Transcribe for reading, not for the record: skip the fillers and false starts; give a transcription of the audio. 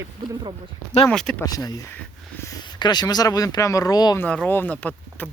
Будемо пробувати. Да, може, ти перший наїде. Короче, ми зараз будемо прямо ровно, ровно по.